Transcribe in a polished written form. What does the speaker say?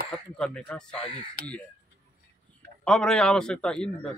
खत्म करने का साजिश ही है। अब रही आवश्यकता इन।